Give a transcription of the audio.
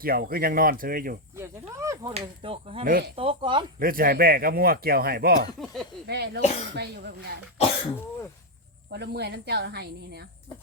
เกี่ยวคือยังนอนเฉยอยู่ เกี่ยวจะได้พ้นก็สิตกให้มันตกก่อน หรือสิให้แบกกับงัวเกี่ยวให้บ่ แม่ลงไปอยู่แบบไง พอเราเมื่อยน้ำเจ้าให้นี่เนี่ย